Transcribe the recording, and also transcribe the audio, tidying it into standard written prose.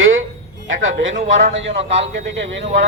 একটা ভেন্যু বাড়ানোর জন্য কালকে থেকে ভেন্যু।